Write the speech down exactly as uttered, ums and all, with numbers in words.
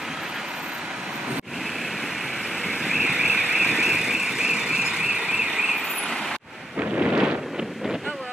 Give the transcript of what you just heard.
Oh well.